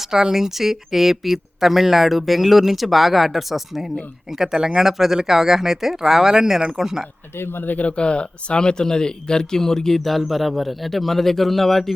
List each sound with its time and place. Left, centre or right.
0.1 s speech: centre
7.3 s speech: left
7.8 s speech: left; by 11.9 s centre